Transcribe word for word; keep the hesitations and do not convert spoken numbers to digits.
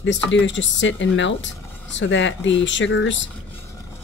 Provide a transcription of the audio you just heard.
This to do is just sit and melt so that the sugars